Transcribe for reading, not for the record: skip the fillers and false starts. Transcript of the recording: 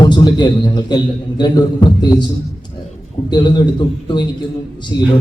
Responsibility ആയിരുന്നു ഞങ്ങൾക്ക് രണ്ടുപേർക്കും. പ്രത്യേകിച്ചും കുട്ടികളൊന്നും എടുത്തൊട്ടും എനിക്കൊന്നും ശീലം.